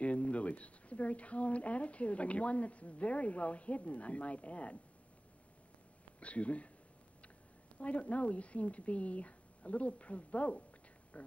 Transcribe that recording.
In the least. It's a very tolerant attitude, and Thank you. One that's very well hidden, I might add. Excuse me? Well, I don't know. You seem to be a little provoked.